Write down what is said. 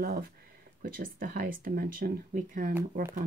love, which is the highest dimension we can work on.